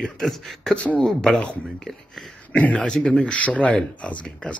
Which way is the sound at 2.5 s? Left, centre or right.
Left.